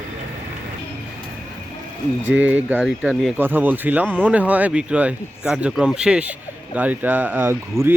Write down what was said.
যে গাড়িটা নিয়ে কথা বলছিলাম, মনে হয় বিক্রয় কার্যক্রম শেষ। গাড়িটা ঘুরিয়ে।